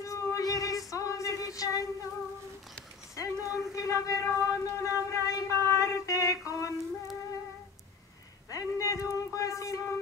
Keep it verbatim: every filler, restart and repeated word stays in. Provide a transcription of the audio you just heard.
Gesù gli rispose dicendo: se non ti laverò non avrai parte con me. Venne dunque Simon.